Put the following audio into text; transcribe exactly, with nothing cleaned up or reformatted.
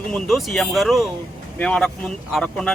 ముందు సీఎం గారు మేము అడగ ముందు అడగకుండా.